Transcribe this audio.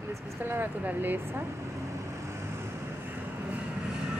Les gusta la naturaleza.